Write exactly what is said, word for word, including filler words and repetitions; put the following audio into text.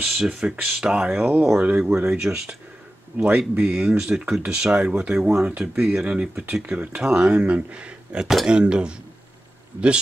Specific style, or they were they just light beings that could decide what they wanted to be at any particular time, and at the end of this